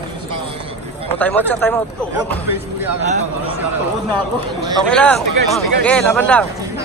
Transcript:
Oh, time out siya, time out. Okay lang. Okay, laban lang.